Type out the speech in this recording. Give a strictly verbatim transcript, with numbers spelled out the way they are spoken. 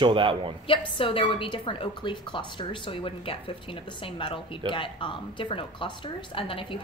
Show that one. Yep, so there would be different oak leaf clusters, so he wouldn't get fifteen of the same metal. He'd Yep. get um, different oak clusters, and then if you